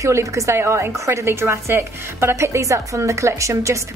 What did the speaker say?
Purely because they are incredibly dramatic, but I picked these up from the collection just